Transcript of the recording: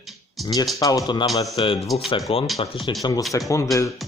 Nie trwało to nawet 2 sekund, praktycznie w ciągu sekundy.